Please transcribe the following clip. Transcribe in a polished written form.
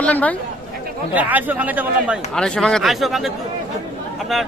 বললেন ভাই? 250 ভাঙাতে বললাম ভাই। 250 ভাঙাতে? 250 ভাঙে আপনার।